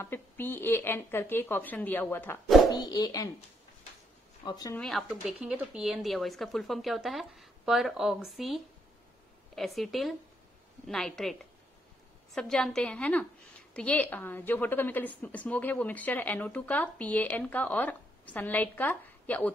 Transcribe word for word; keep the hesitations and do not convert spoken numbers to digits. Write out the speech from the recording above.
पे P A N करके एक ऑप्शन दिया हुआ था, P A N option में आप लोग देखेंगे तो P A N दिया हुआ है। इसका फुल फॉर्म क्या होता है? पर oxy acetyl nitrate, सब जानते हैं, है ना। तो ये जो फोटोकेमिकल स्मोक है वो मिक्सचर है N O two का, P A N का और सनलाइट का या।